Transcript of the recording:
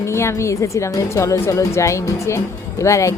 নিয়ে আমি এসেছিলাম যে চলো চলো যাই নিচে। এবার।